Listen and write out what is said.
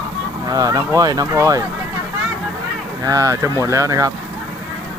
น้ำอ้อยน้ำอ้อย จะหมดแล้วนะครับ